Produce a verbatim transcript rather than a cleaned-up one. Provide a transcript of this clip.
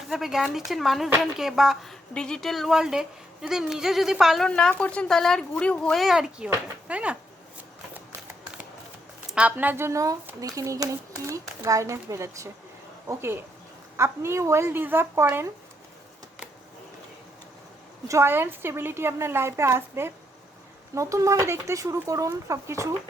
হিসাবে জ্ঞান দিচ্ছেন মানুষজনকে বা ডিজিটাল ওয়ার্ল্ডে, যদি নিজে যদি পালন না করছেন, তাহলে আর গুরু হয়ে আর কি হবে, তাই না? আপনার জন্য দেখিনি এখানে কি গাইডেন্স বেরোচ্ছে। ওকে, আপনি ওয়েল ডিজার্ভ করেন। Joy and stability আপনার লাইফে আসবে। নতুনভাবে দেখতে শুরু করুন সব কিছু।